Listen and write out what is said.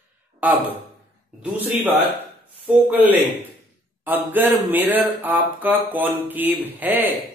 अब दूसरी बात, फोकल लेंथ। अगर मिरर आपका कॉनकेव है।